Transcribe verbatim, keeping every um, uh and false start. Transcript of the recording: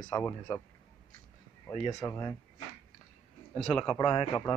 साबुन है सब, और ये सब है इंशाल्लाह। कपड़ा है, कपड़ा।